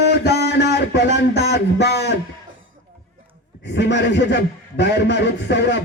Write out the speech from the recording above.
जाणार फलंदाज बाद. सीमारेषेच्या बाहेर मारून सौरभ.